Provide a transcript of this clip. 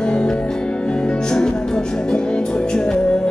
Je m'accroche à contre-cœur.